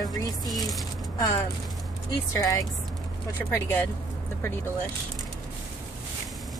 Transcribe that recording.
Reese's Easter eggs, which are pretty good. They're pretty delish.